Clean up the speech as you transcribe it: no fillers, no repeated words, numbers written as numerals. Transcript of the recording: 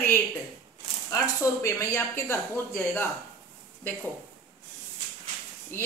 Rate 800 रुपये में ये आपके घर पहुंच जाएगा। देखो।